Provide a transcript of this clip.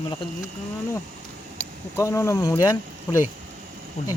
Malaki ng ano. Kung ano na huli yan? Huli. Huli.